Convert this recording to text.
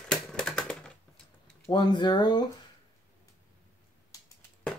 1-0.